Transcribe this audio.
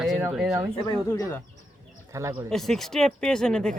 খেলা করে। 60 FPS এনে।